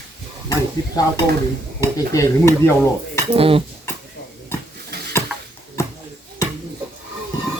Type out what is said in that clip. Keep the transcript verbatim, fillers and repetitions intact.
ไม่สิบเก้าโตนี่โอเก่งๆมือเดียวโลด อืม